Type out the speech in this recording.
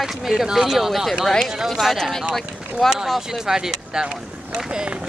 To make a video with it, right? We tried to make like water ball flip. You should try that one. Okay.